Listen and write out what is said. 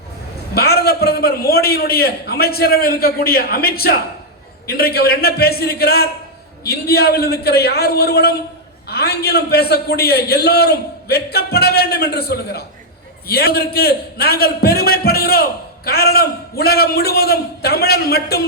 பாரத பிரதமர் மோடியினுடைய அமைச்சரவையில் இருக்கக்கூடிய அமித்ஷா இன்றைக்கு அவர் என்ன பேசியிருக்கிறார்? இந்தியாவில் இருக்கிற யார் ஒருவனும் ஆங்கிலம் பேசக்கூடிய எல்லோரும் வெட்கப்பட வேண்டும் என்று சொல்லுகிறார். ஏதற்கு நாங்கள் பெருமைப்படுகிறோம். காரணம், உலகம் முழுவதும் தமிழன் மட்டும்.